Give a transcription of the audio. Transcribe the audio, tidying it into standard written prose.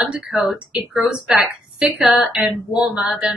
Undercoat, it grows back thicker and warmer than